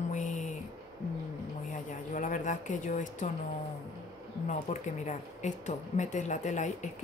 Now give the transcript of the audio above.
Muy, muy allá. Yo la verdad es que yo esto no, porque mirad, esto, metes la tela ahí, es que